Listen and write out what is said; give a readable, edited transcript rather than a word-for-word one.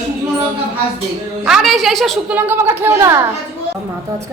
আরে এইসব শুকনো লঙ্কা মাখা খেও না। মা তো আজকে।